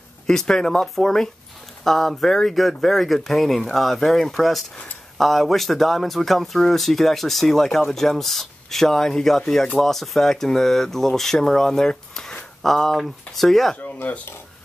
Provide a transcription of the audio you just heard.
He's painting them up for me. Very good, very good painting. Very impressed. I wish the diamonds would come through so you could actually see like how the gems shine. He got the gloss effect and the little shimmer on there. So yeah. Show him this.